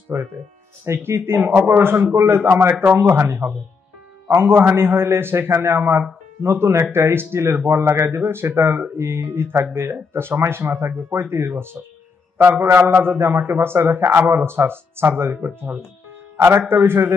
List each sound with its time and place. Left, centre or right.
0.9 s speech: right
16.3 s speech: right